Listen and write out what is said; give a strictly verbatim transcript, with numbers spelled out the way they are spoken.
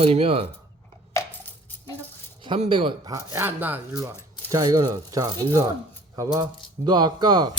원이면 이렇게. 삼백 원. 봐. 야, 나 일로 와. 자, 이거는 자, 윤서 봐봐. 너 아까.